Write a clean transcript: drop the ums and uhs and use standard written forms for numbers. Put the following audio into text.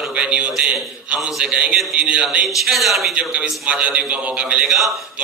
रुपए नहीं होते हैं। हम उनसे कहेंगे 3000 नहीं 6000 भी जब कभी समाजवादियों का मौका मिलेगा तो।